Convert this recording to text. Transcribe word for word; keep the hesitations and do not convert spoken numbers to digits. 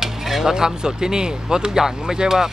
เราทำสดที่นี่ เพราะทุกอย่างไม่ใช่ว่า